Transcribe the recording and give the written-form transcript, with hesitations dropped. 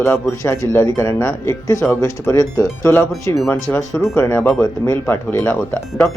सोलापूरच्या जिल्हाधिकाऱ्यांना 31 ऑगस्टपर्यंत सोलापूरची विमानसेवा सुरू करण्याबाबत मेल पाठवलेला होता. डॉ.